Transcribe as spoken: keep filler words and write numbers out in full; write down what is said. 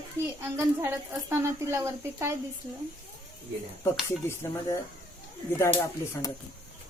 ही अंगण झाडत असताना तिला वरती काय दिसलं? पक्षी दिसलं, म्हणजे गिधाड आपले सांगत.